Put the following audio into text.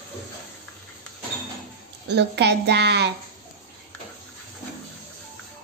Look at that.